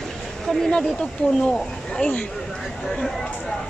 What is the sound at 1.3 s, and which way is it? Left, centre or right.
Speech, centre.